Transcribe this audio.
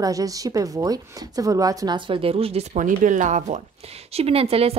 Încurajez și pe voi să vă luați un astfel de ruj disponibil la Avon. Și bineînțeles,